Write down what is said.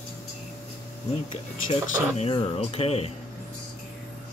Link checksum error. Okay.